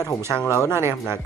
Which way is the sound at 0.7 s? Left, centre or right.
Right.